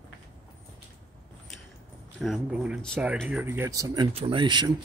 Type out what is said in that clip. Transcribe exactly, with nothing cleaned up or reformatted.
I'm going inside here to get some information.